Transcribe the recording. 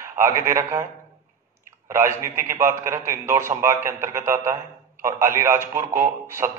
आगे दे रखा है राजनीति की बात करें तो इंदौर संभाग के अंतर्गत आता है और अलीराजपुर को